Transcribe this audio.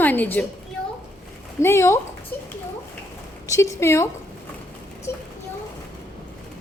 Anneciğim? Yok. Ne yok? Çit yok. Çit mi yok? Çit yok.